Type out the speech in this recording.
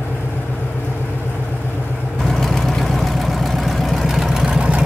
(no speech)